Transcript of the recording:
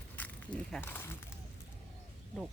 นี่ค่ะ ลูก